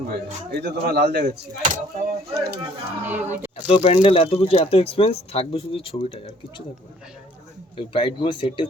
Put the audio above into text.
এই তো তোমার লাল দেখাচ্ছি। এত প্যান্ডেল, এত কিছু, এত এক্সপেন্স থাকবে, শুধু ছবিটাই, আর কিচ্ছু থাকবে না। ওই ব্রাইড সেটে।